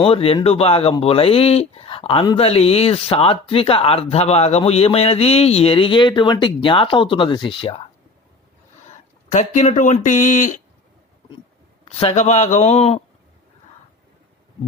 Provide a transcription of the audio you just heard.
రెండు భాగంబులై అందలి సాత్విక అర్ధభాగము ఏమైనది? ఎరిగేటువంటి జ్ఞాత అవుతున్నది శిష్య. తక్కినటువంటి సగభాగం.